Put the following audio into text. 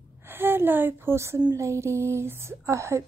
Hello, Pawsome ladies. I hope